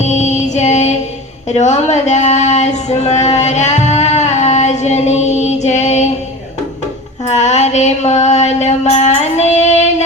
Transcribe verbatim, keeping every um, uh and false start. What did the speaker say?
જય, રોમદાસ મહારાજની જય. હારે મન માને.